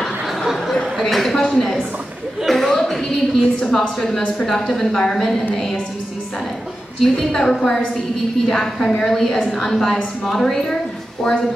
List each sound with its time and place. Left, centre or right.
0.7 s a sound: centre
3.3 s a woman's voice: centre
7.0 s a woman's voice: centre